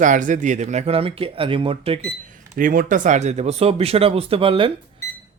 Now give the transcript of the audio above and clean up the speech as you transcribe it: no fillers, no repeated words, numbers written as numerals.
চার্জে দিয়ে দেবেন। এখন আমি রিমোটটা চার্জে দেবো। সো বিষয়টা বুঝতে পারলেন।